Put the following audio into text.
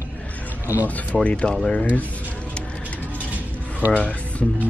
Almost $40 for a